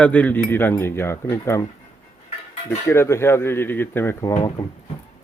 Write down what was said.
될 일이란 얘기야. 그러니까 늦게라도 해야 될 일이기 때문에 그만큼.